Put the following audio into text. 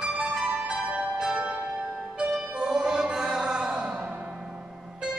Oh, now.